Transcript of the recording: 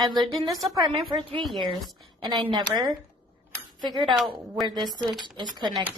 I've lived in this apartment for 3 years and I never figured out where this switch is connected.